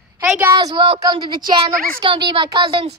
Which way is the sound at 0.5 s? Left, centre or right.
Right.